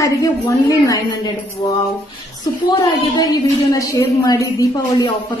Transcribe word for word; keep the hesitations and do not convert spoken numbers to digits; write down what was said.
ಸ್ಯಾರಿಗೆ only nine hundred. Wow, super ಆಗಿದೆ. ಈ ವಿಡಿಯೋನ ಶೇರ್ ಮಾಡಿ. ದೀಪಾವಳಿ ಆಫರ್.